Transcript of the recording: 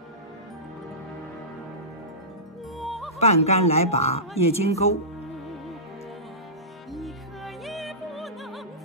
半干来把叶茎钩。